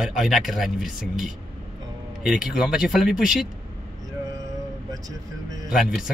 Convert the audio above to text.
عینک رنویر سنگی. ایره کی، کدام بچه فیلم می‌پوشید؟ بچه فیلم رنویر.